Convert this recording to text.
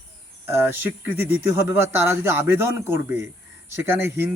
স্বীকৃতি দিতে হবে বা তারা যদি আবেদন করবে, সেখানে।